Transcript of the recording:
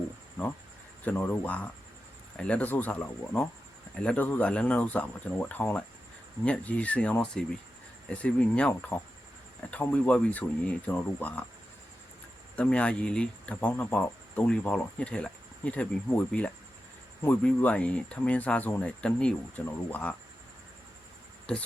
နော်ကျွန်တော်တို့ကလက်တဆုပ်စာလောက်ပေါ့နော်။လက်တဆုပ်စာလက်နှစ်ဆုပ်စာပေါ့ကျွန်တော်တို့ကထောင်းလိုက်ညက်ရေစင်အောင်တော့ဆေးပြီးဆေးပြီးညက်အောင်ထောင်းထောင်းပြီးသွားပြီဆိုရင်ကျွန်တော်တို့ကသံပရာရည်လေးတစ်ပေါက်နှစ်ပေါက်သုံးလေးပေါက်လောက်ညှစ်ထည့်လိုက်ညှစ်ထည့်ပြီးမှွေပေးလိုက်မှွေပြီးပြီးရင်ထမင်းစားဇွန်းနဲ့တနေ့ကိုကျွန်တော်တို့ကတ